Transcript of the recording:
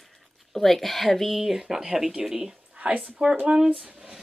like heavy, not heavy duty, high support ones.